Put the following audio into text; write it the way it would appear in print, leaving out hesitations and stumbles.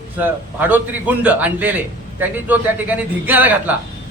भाडोत्री गुंड आणलेले, त्यांनी जो त्या ठिकाणी धिंगाणा घातला.